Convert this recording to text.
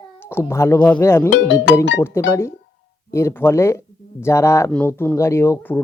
খুব ভালোভাবে আমি রিপেয়ারিং করতে পারি। এর ফলে যারা নতুন গাড়ি হোক, পুরনো।